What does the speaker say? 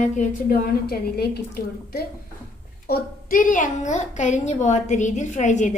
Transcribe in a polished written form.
ആക്കി വെച്ച് ഡോണറ്റ് അതിലേക്ക് ഇട്ട് കൊടുത്ത് ഒത്തിരി അങ്ങ് കരിഞ്ഞു പോകാത്ത രീതിയിൽ ഫ്രൈ ചെയ്ത്.